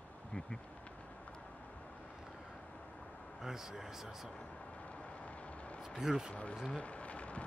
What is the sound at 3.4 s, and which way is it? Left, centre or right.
Speech, centre.